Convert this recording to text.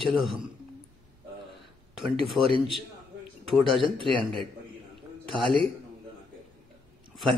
లోహం 24 ఇంచ్ 2300, తాళి.